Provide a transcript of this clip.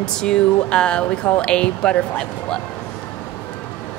To what we call a butterfly pull-up.